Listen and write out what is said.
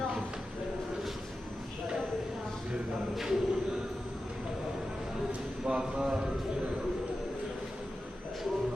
Baza.